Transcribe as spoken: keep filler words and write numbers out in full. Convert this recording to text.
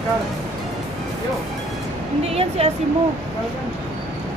Yo. Hindi yan si Asimo.